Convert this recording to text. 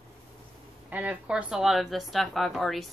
And of course, a lot of the stuff I've already